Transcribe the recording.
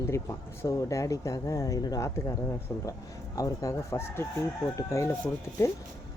எந்திரிப்பான். So டேடிக்காக, என்னோடய ஆத்துக்காரரை சொல்கிறேன், அவருக்காக ஃபஸ்ட்டு டீ போட்டு கையில் கொடுத்துட்டு.